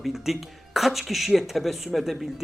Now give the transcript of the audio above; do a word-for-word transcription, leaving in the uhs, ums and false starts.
Bildik? Kaç kişiye tebessüm edebildik?